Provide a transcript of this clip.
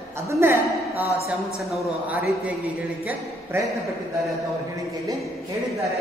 ಅದನ್ನೇ ಸ್ಯಾಮುಲ್ಸನ್ ಅವರು ಆ ರೀತಿಯಾಗಿ ಹೇಳಿಕೆ ಪ್ರಯತ್ನ ಪಟ್ಟಿದ್ದಾರೆ ಅಥವಾ ಅವರ ಹೇಳಿಕೆಯಲ್ಲಿ ಹೇಳಿದ್ದಾರೆ.